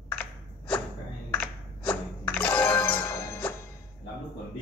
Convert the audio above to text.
Cái thì lắm lúc còn đi.